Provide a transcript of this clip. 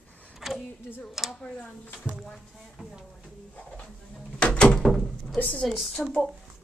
Does it operate on just the 110, you know, like these? This is a simple.